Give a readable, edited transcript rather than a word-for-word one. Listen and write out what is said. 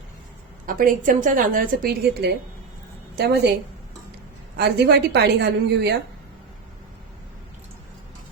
आपण 1 चमचा तांदळाचं पीठ घेतलंय, त्यामध्ये अर्धी वाटी पाणी घालून घेऊया.